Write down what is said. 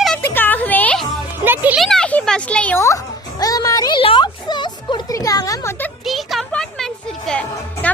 அதுக்காகவே இந்த தில்லைநாயகி பஸ்லயும் இந்த மாதிரி லாக்ஸஸ் கொடுத்துருக்காங்க. மொத்தம் 3 கம்பார்ட்மெண்ட்ஸ் இருக்கு.